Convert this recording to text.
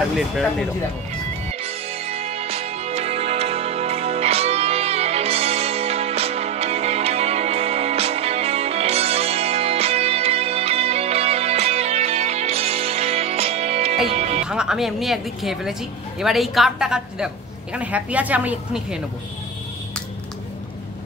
Branded. এই ভাঙা আমি এমনি একদিক খেয়ে ফেলেছি, এবার এই কাপটা খাচ্ছি। দেখো এখানে হ্যাপি আছে, আমি এক্ষুনি খেয়ে নেবো।